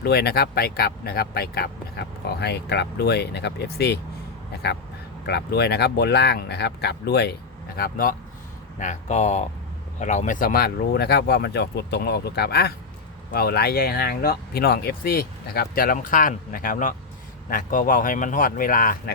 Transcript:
ด้วยนะครับ ไปกลับนะครับไปกลับนะครับขอให้กลับด้วยนะครับ FC นะครับกลับด้วยนะครับบนล่างนะครับกลับด้วยนะครับเนาะ นะก็เราไม่สามารถรู้นะครับว่ามันจะออกตัวตรงหรือออกตัวกลับอ่ะ เว้าหลายใหญ่ห่างเนาะพี่น้อง FC นะครับจะรำคาญนะครับเนาะ นะก็เว้าให้มันฮอดเวลานะ